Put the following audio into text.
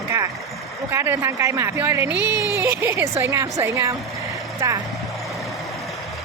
ค่ะ ลูกค้าเดินทางไกลมาหาพี่อ้อยเลยนี่ สวยงามสวยงามจ้ะ